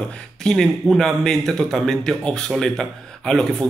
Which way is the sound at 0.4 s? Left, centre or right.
Centre.